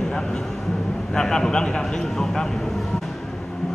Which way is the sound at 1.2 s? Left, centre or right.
Centre.